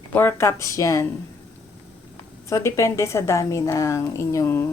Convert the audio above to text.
4 cups yan. So, depende sa dami ng inyong